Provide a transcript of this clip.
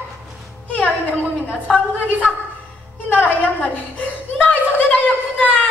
이 여인의 몸이나 정극이상 이 나라의 앞날이 너희 손에 달렸구나.